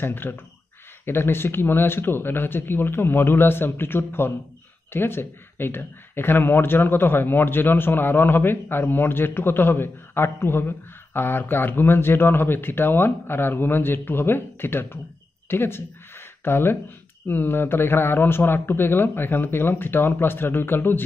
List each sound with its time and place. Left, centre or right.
0.0 s speech: left
15.4 s a sound: left
17.3 s speech: left